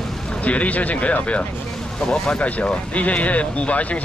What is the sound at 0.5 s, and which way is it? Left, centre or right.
Speech, left.